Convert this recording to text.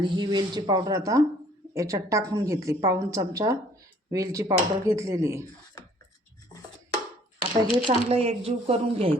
आणि ही वेलची पावडर आता याच्यात टाकून घेतली. 0.75 चमचा वेलची पावडर घेतलेली आहे. आता हे चांगलं एकजीव करून घ्यायचं.